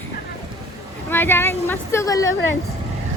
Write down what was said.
మా జానకి మస్తు గుళ్ళు ఫ్రెండ్స్.